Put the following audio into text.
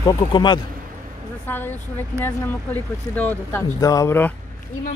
Koliko komada? Za sada još uvek ne znamo koliko će da odu tačno. Dobro.